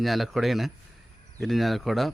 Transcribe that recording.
ഇരിഞ്ഞാലക്കുടയാണ്. Irinjalakuda.